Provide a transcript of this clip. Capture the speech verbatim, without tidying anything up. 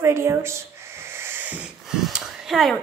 Videos. I don't.